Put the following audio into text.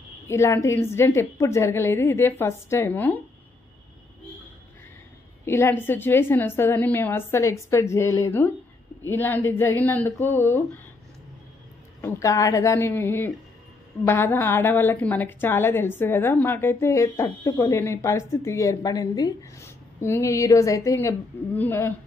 ఇలాంటి ఇన్సిడెంట్ ఎప్పుడు జరగలేదు, ఇదే ఫస్ట్ టైము. ఇలాంటి సిచ్యువేషన్ వస్తుందని మేము అస్సలు ఎక్స్పెక్ట్ చేయలేదు. ఇలాంటి జరిగినందుకు ఒక ఆడదాని బాధ ఆడవాళ్ళకి మనకి చాలా తెలుసు కదా, మాకైతే తట్టుకోలేని పరిస్థితి ఏర్పడింది. ఈరోజైతే ఇంకా.